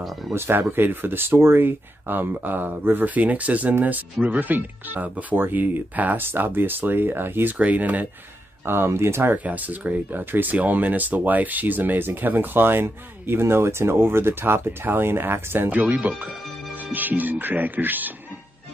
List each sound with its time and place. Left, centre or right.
0.0 s speech: centre
0.3 s speech: right
7.5 s speech: right
8.6 s speech: right
9.4 s speech: right
15.7 s speech: right